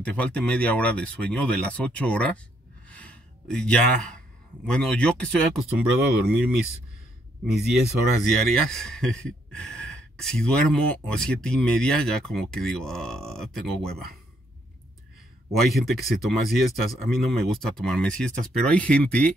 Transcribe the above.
Te falte media hora de sueño de las 8 horas, ya, bueno, yo que estoy acostumbrado a dormir mis 10 horas diarias, si duermo o 7:30, ya como que digo, ah, tengo hueva. O hay gente que se toma siestas. A mí no me gusta tomarme siestas, pero hay gente